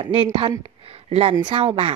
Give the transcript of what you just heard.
Nên thân. Lần sau bà.